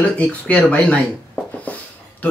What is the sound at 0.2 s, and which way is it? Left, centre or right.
Speech, centre.